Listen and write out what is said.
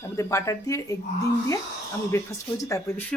তার মধ্যে বাটার দিয়ে, এক ডিম দিয়ে আমি ব্রেকফাস্ট করেছি। তারপরে বেশি।